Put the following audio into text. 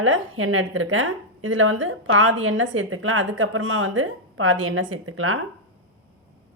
எண்ணெய் எடுத்திருக்கேன். இதில் வந்து பாதி எண்ணெய் சேர்த்துக்கலாம். அதுக்கப்புறமா வந்து பாதி எண்ணெய் சேர்த்துக்கலாம்.